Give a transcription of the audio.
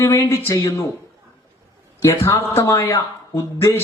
വേണ്ടി ചെയ്യുന്നു, യഥാർത്ഥമായ ഉദ്ദേശം.